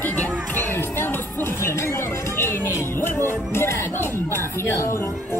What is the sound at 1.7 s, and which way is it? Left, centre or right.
Music, left.